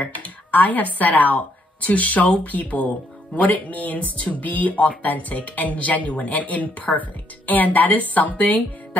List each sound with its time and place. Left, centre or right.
0.0 s a woman's voice: left